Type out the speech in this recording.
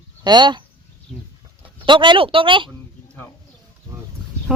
เออ ตกเลยลูกตกเลย คนกินข้าว โอ